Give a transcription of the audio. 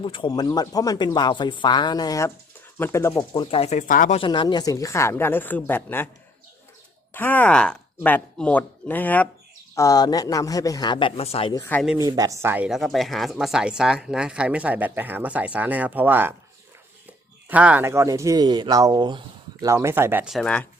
ผู้ชมมันเพราะมันเป็นวาล์วไฟฟ้านะครับ มันเป็นระบบกลไกไฟฟ้า เพราะฉะนั้นเนี่ยสิ่งที่ขาดไม่ได้ก็คือแบตนะ ถ้าแบตหมดนะครับแนะนำให้ไปหาแบตมาใส่หรือใครไม่มีแบตใส่แล้วก็ไปหามาใส่ซะนะใครไม่ใส่แบตไปหามาใส่ซะนะครับ เพราะว่า ถ้าในกรณีที่เราไม่ใส่แบตใช่ไหม